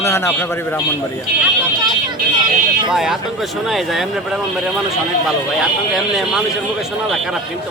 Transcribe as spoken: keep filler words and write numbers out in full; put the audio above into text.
মনে হয় না আপনার বাড়ি ব্রাহ্মণবাড়িয়া। ভাই, আতঙ্ক শোনাই যায় এমনি, ব্রাহ্মণবাড়িয়ার মানুষ অনেক ভালো ভাই। আতঙ্ক এমনি মানুষের মুখে শোনা যায় খারাপ, কিন্তু।